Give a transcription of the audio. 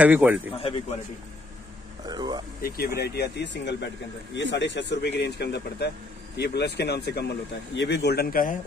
Heavy quality. हाँ, heavy quality. एक ये वैरायटी आती है सिंगल बेड के अंदर, ये 650 रुपए की रेंज के अंदर पड़ता है। ये ब्लश के नाम से कंबल होता है, ये भी गोल्डन का है।